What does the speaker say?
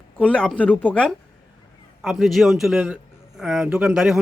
করলে আপনার উপকার, আপনি যে অঞ্চলের দোকানদারি হন।